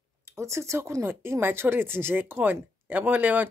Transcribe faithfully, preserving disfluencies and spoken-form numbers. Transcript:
UTikTok uno immaturity nje khona, yabo leyo.